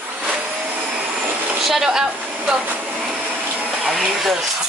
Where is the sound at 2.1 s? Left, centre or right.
Right.